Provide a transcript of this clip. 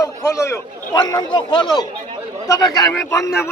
खोलो, यो बन्दनको खोलो। तपाईँको हामी बन्द।